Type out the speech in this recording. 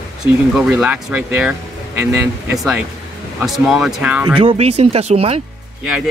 So you can go relax right there. And then it's like a smaller town. Right? You're based in Tazumal? Yeah, I did.